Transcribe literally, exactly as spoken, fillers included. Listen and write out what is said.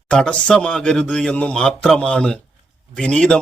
തടസ്സമാകരുത് എന്ന് മാത്രമാണ് വിനീതം.